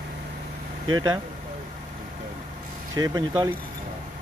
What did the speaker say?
کے ٹائم؟ 6:45۔